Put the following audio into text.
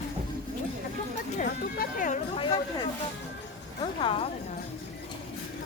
다 똑같아. 똑같아. 얼른 똑같아. 다 그냥.